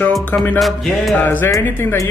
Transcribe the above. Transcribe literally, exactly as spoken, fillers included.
Show coming up. Yeah. Uh, is there anything that you